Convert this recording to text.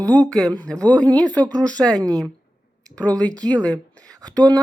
Луки, вогні сокрушенні пролетіли. Хто